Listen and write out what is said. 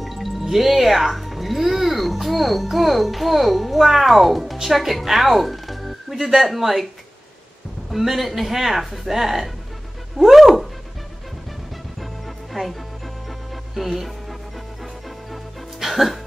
Yeah! Ooh, cool, cool, cool. Wow! Check it out. We did that in like a minute and a half, if that. Woo! Hi.